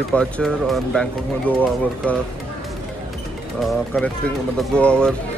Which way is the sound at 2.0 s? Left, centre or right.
Centre.